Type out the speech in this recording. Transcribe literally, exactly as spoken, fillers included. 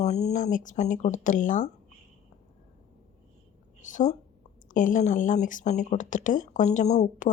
ஒன்றா மிக்ஸ் பண்ணி கொடுத்துடலாம். ஸோ எல்லாம் நல்லா மிக்ஸ் பண்ணி கொடுத்துட்டு கொஞ்சமாக உப்பு.